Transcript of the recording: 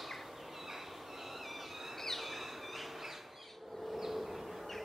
(no speech)